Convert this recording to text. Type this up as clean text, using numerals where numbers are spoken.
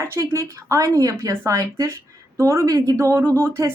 Gerçeklik aynı yapıya sahiptir. Doğru bilgi doğruluğu test.